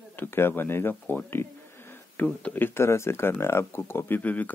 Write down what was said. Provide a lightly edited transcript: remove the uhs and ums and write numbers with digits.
तो क्या बनेगा 42। तो इस तरह से करना है आपको, कॉपी पे भी।